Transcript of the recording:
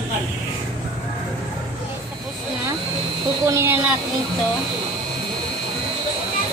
Tapos na. Kukunin na natin ito.